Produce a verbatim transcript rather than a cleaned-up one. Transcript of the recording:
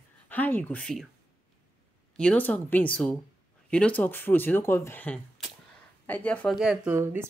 How you go feel? You no talk beans, so you no talk fruits, you no talk. I just forget oh, this.